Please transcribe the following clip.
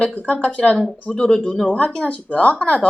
극한값이라는 거 구도를 눈으로 확인하시고요. 하나 더.